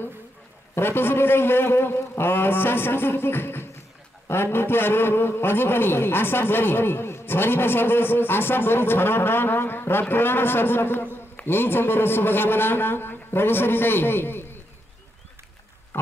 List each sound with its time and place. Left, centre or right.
0.7 s a man's voice: left